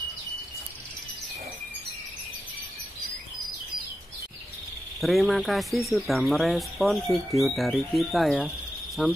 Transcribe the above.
Terima kasih sudah merespon video dari kita ya. Sampai.